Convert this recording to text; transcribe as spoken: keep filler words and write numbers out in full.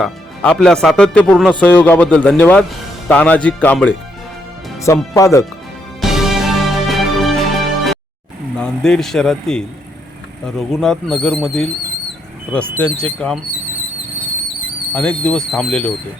आपल्या सातत्यपूर्ण सहयोगाबद्दल धन्यवाद. तानाजी कांबळे, संपादक. नांदेड शहरातील रघुनाथ नगरमधील रस्त्यांचे काम अनेक दिवस थांबलेले होते.